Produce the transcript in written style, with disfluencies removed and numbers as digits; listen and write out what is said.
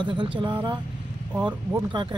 दखल चला रहा और वो उनका।